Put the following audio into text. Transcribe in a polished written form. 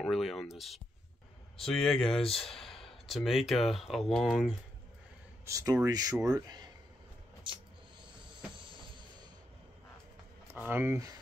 Really own this. So yeah, guys, to make a long story short, I'm